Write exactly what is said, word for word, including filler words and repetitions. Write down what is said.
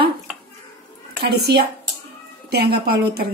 கடைசியா தேங்காய் பால் ஊத்துறது.